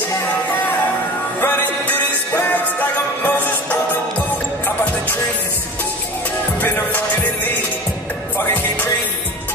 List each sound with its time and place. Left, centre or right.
1.4 s music: left
6.6 s music: left